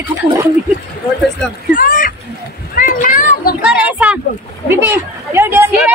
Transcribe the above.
Para isa. Bibi, you're the only.